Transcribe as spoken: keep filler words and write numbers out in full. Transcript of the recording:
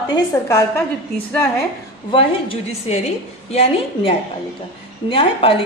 आते हैं सरकार का जो तीसरा है वह है जुडिशियरी यानी न्यायपालिका। न्यायपालिका।